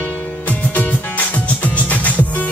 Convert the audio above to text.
(no speech)